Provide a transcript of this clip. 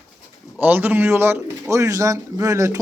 Aldırmıyorlar. O yüzden böyle.